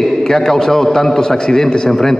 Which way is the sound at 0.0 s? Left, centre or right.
Centre.